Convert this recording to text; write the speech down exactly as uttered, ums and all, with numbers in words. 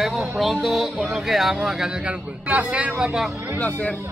Vemos pronto o nos quedamos acá en el Carupú. Un placer, papá, un placer.